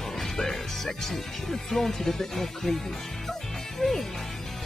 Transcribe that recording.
They're sexy. Should have flaunted a bit more cleavage. Oh, really?